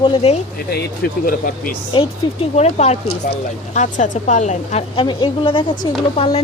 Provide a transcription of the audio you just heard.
বলে দেই। এটা 850 করে পার পিস। 850 করে পার পিস। পার লাইন। আচ্ছা, পার লাইন। আর আমি এগুলো দেখাচ্ছি, এগুলো পার লাইন।